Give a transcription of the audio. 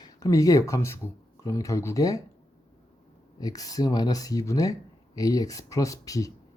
그럼 이게 역함수고, 그러면 결국에 x-2분의 ax 플러스 b.